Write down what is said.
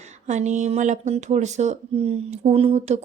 आणि मला पण थोडंसं ऊन होतं.